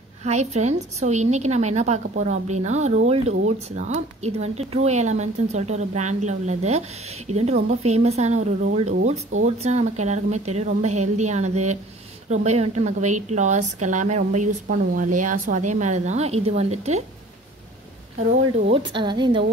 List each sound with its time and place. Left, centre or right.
0.2 s a woman's voice: right
18.7 s a woman's voice: centre